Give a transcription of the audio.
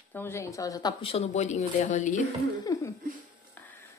Então, gente, ela já tá puxando o bolinho dela ali.